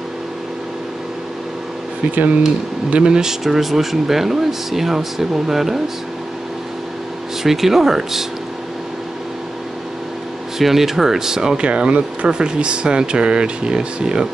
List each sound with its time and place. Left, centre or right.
2.9 s speech: right
3.4 s speech: centre
7.4 s speech: centre
10.6 s speech: centre
11.6 s speech: right